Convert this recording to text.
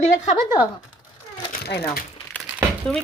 দিলে খাবে তো? এই নাও। তুমি।